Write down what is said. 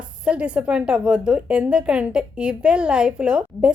అస్సలు డిసప్పాయింట్ అవ్వద్దు, ఎందుకంటే ఇవే లైఫ్లో బెస్ట్.